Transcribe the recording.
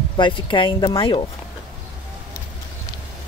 Vai ficar ainda maior.